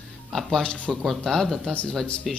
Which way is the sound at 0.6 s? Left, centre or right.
Left.